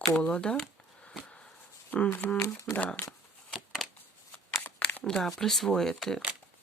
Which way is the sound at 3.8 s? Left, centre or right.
Centre.